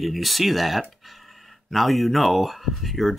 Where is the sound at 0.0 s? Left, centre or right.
Centre.